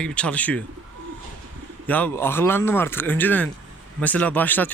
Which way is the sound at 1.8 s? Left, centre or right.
Centre.